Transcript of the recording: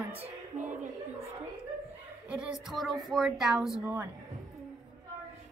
May I get these two? It is total 4,000 won.